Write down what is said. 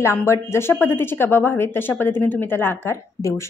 लांबट जशा पद्धतीचे कबाब हवेत तशा पद्धतीने तुम्ही त्याला आकार देऊ शकता.